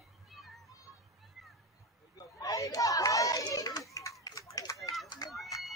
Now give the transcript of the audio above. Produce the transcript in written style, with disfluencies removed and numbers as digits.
There you go, Paige.